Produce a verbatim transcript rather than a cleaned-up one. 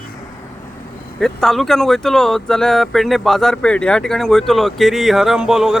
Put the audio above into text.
हे तालुक्यान वयतलो जाल्यार पेडणे बाजारपेठ ह्या ठिकाणी वयतलो, केरी, हरंबोल वगैरे.